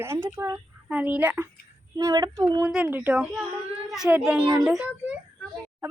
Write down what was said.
എന്താ അറിയില്ല. പിന്നെ ഇവിടെ പൂന്തുണ്ട് കേട്ടോ, ചെറുതായതുകൊണ്ട്.